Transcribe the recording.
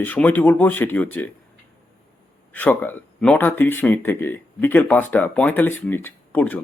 সময়টি বলবো সেটি হচ্ছে সকাল 9টা 30 মিনিট থেকে বিকেল 5টা 45 মিনিট পর্যন্ত।